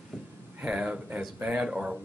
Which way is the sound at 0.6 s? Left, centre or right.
Centre.